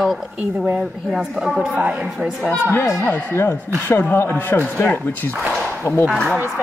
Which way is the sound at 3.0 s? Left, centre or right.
Left.